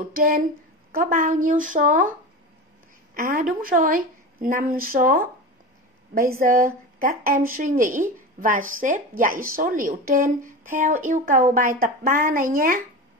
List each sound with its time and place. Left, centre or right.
0.9 s speech: right
3.2 s speech: right
6.4 s speech: right